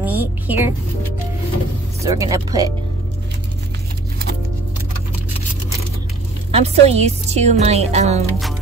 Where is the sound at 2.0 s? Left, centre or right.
Centre.